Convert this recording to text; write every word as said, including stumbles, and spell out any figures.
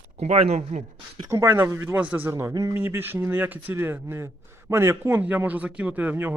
Комбайном, ну, під комбайна відвозити зерно. Він мені більше ні на які цілі не. У мене є кун, я можу закинути в нього.